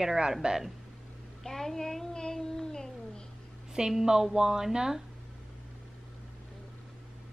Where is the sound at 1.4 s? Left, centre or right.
Centre.